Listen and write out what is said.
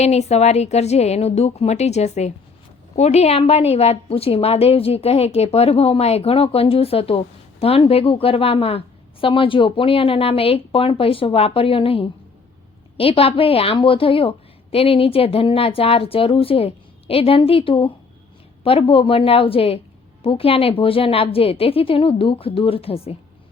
એની સવારી કરજે, એનું દુઃખ મટી જશે. કોઢીએ આંબાની વાત પૂછી. મહાદેવજી કહે કે પરભવમાં એ ઘણો કંજૂસ હતો. ધન ભેગું કરવામાં સમજ્યો, પુણ્યના નામે એક પણ પૈસો વાપર્યો નહીં. એ પાપે આંબો થયો. તેની નીચે ધનના ચાર ચરુ છે. એ ધનથી તું પરબો બનાવજે, ભૂખ્યાને ભોજન આપજે, તેથી તેનું દુઃખ દૂર થશે.